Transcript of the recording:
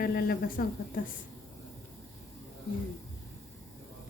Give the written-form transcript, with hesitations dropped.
Lalabas ang katas. Yan.